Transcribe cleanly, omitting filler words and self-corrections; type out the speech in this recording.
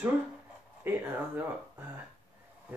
Zo. En dan zo.